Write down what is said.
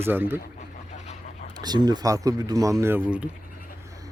Kazandı. Şimdi farklı bir dumanlıya vurdum.